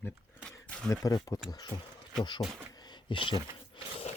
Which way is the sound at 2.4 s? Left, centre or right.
Centre.